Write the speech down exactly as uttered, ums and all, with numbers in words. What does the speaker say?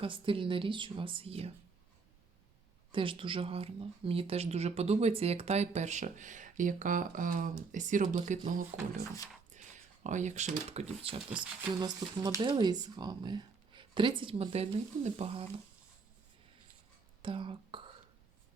Така стильна річ у вас є. Теж дуже гарна. Мені теж дуже подобається, як та і перша, яка а, сіро-блакитного кольору. А як швидко, дівчата, скільки у нас тут моделей з вами? тридцять моделей, ну, непогано. Так.